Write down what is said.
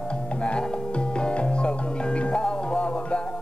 Mac. So keep me Kawala back.